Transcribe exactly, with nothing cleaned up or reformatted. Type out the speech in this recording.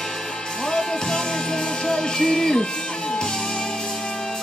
Но это самый завершающий риф.